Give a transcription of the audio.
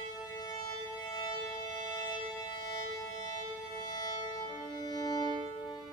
(no speech)